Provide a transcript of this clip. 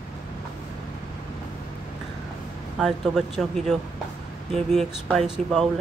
आज तो बच्चों की जो ये भी एक स्पाइसी बाउल।